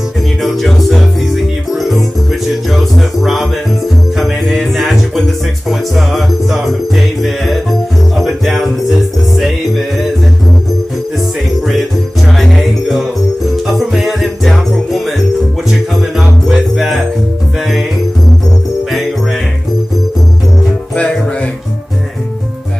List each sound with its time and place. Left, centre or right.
0.4 s music: centre
12.4 s music: centre
20.9 s music: centre